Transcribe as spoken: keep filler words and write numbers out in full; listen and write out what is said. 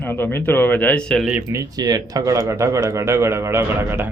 હા, તો મિત્રો, હવે જાય છે લીફ્ટ નીચે, ઠગડક ઠગડક ડગડક ડગડક.